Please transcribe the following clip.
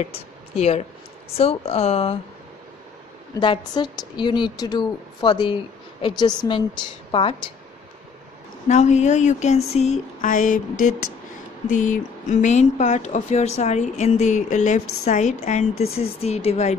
Here. So that's it you need to do for the adjustment part. Now here you can see I did the main part of your sari in the left side, and this is the divider.